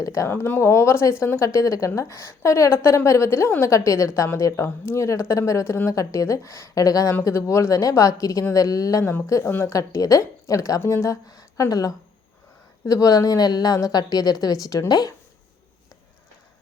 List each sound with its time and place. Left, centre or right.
0.0 s speech: left
0.3 s a woman's voice: left
1.4 s a woman's voice: left
4.5 s a woman's voice: left
5.9 s speech: left
7.3 s a woman's voice: left
9.2 s speech: left
9.5 s a woman's voice: left
9.7 s a woman's voice: left